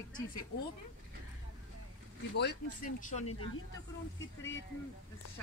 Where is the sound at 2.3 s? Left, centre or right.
Left.